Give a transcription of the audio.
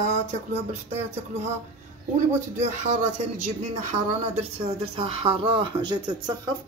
تاكلوها بالفطير، تاكلوها، واللي بغيتو ديروها حارة ثاني تجيب لينا حارة. أنا درتها حارة جات تسخف.